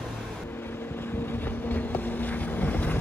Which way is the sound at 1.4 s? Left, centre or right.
Left.